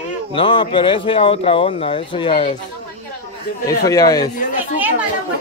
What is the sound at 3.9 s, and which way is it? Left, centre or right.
Speech, centre.